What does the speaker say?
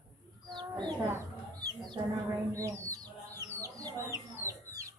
Basta. Basta ng rain rain.